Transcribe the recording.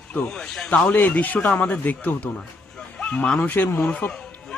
তো তাহলে এই দৃশ্যটা আমাদের দেখতে হতো না। মানুষের মনুষ্যত্ব।